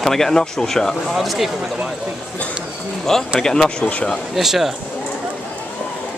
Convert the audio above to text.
Can I get a nostril shot? I'll just keep it with the white one. What? Can I get a nostril shot? Yeah, sure.